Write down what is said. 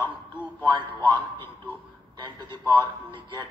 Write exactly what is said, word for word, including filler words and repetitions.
two point one into ten to the power negative.